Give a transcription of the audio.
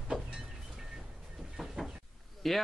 Yeah.